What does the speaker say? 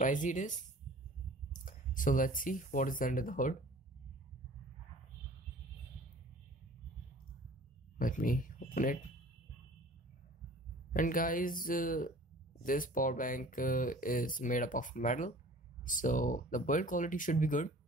Pricey it is. So let's see what is under the hood. Let me open it. And guys, this power bank is made up of metal, so the build quality should be good.